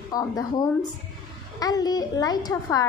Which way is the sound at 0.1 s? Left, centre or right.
Centre.